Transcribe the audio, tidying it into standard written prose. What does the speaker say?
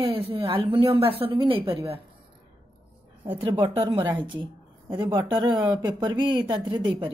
Aluminium ବାସନ ବି ନେଇପାରିବା। ଏଥିରେ ବଟର ମରା ହେଇଛି, ଏଥିରେ ବଟର ପେପର ବି ତା ଦେହରେ ଦେଇପାରିବା।